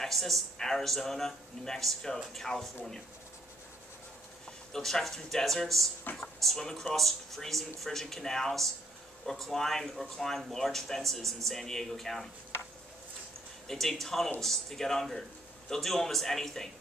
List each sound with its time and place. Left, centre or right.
0.0 s speech: centre
4.7 s speech: centre
6.1 s speech: left
6.4 s speech: centre
13.7 s speech: centre